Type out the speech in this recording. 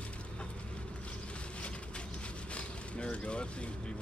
There we go. That seems to be